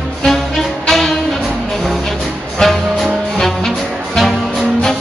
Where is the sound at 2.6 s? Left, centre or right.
Centre.